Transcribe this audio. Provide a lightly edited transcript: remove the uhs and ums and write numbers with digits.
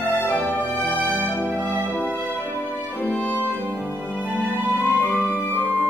(no speech)